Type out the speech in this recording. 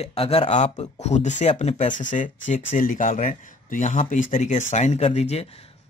अगर आप खुद से अपने पैसे से चेक से निकाल रहे हैं तो यहाँ पे इस तरीके से साइन कर दीजिए।